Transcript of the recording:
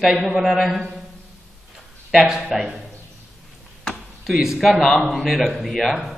Type में बना रहे हैं? Text type. तो इसका नाम हमने रख दिया।